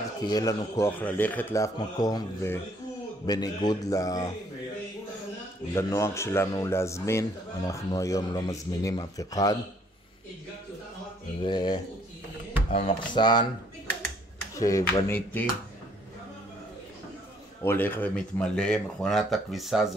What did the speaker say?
כי אין לנו כוח ללכת לאף מקום, ובניגוד לנוהג שלנו להזמין, אנחנו היום לא מזמינים אף אחד. והמחסן שבניתי הולך ומתמלא, מכונת הכביסה.